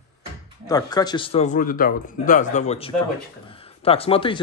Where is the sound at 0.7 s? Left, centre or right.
Centre.